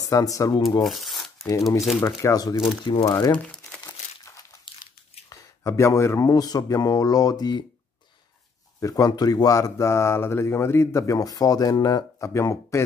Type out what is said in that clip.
Abbastanza lungo e non mi sembra il caso di continuare. Abbiamo Hermoso, abbiamo Lodi per quanto riguarda l'Atletico Madrid, abbiamo Foden, abbiamo